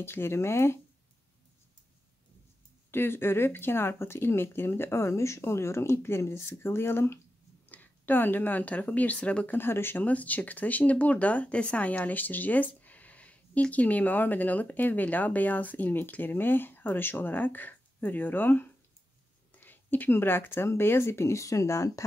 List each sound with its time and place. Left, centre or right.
0.0 s speech: left
2.9 s speech: left
7.7 s a woman's voice: left
9.6 s speech: left
10.0 s speech: left